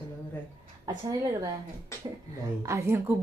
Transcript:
लग रहा है। अच्छा नहीं लग रहा है? नहीं। आर्यन को।